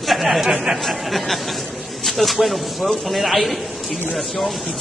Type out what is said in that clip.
Entonces, bueno, pues podemos poner aire y vibración.